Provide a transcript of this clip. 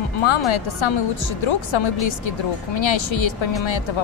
Мама – это самый лучший друг, самый близкий друг. У меня еще есть помимо этого